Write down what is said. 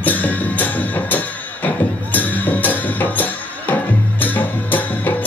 (no speech)